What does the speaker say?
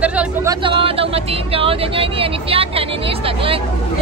Držali, pogotovo ova Dalmatinka ovdje, njoj nije ni fjaka ni ništa, gle.